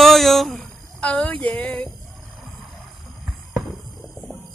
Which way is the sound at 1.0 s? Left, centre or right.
Centre.